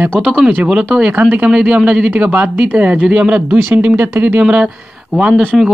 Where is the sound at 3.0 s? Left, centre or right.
Right.